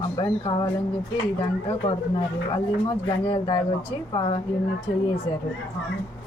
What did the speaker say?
అబ్బాయిని కావాలని చెప్పి ఇదంతా కొడుతున్నారు. వాళ్ళేమో గంజాయిలు తాగి వచ్చి ఈయన్ని చెయ్యేశారు.